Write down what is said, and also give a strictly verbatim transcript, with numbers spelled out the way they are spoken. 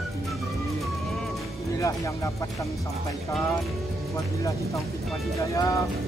Inilah yang dapat kami sampaikan. Wabillahi taufiq wal hidayah.